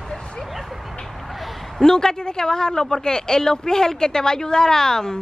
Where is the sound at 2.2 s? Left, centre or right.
Left.